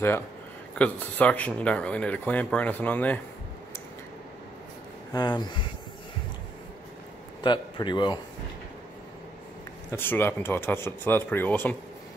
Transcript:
Out. Because it's a suction, you don't really need a clamp or anything on there. That pretty well. That stood up until I touched it, so that's pretty awesome.